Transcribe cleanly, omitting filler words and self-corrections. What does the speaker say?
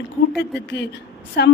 கூட்டத்துக்கு.